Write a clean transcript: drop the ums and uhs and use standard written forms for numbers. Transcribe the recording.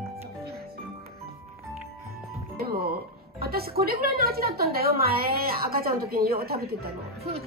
でも私これぐらいの味だったんだよ、前赤ちゃんの時によう食べてたの。